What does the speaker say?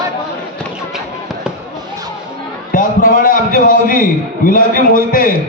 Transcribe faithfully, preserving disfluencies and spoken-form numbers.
त्याचप्रमाणे आमचे भाऊजी विलासजी मोहिते.